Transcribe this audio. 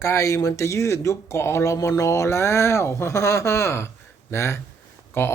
ใกล้มันจะยื่นยุบกอรมนแล้ว นะก.